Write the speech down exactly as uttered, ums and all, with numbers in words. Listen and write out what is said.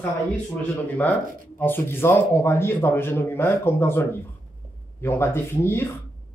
Travailler sur le génome humain en se disant on va lire dans le génome humain comme dans un livre. Et on va définir.